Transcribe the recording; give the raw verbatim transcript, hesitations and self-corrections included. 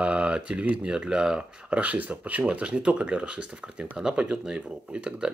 телевидения для рашистов. Почему? Это же не только для рашистов картинка, она пойдет на Европу и так далее.